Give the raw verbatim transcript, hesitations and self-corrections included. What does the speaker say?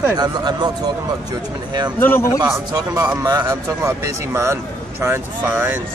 I'm not, I'm not talking about judgment here. I'm no, no, talking about, I'm talking about a man. I'm talking about a busy man trying to find.